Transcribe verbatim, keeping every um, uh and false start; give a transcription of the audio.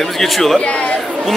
Geçiyorlar.